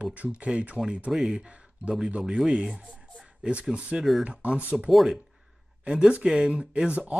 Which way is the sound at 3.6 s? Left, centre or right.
Right.